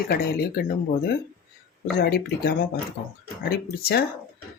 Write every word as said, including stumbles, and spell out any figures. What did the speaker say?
கடையிலையும் கிண்டும்போது கொஞ்சம் அடி பிடிக்காமல் பார்த்துக்கோங்க. அடி பிடிச்சா.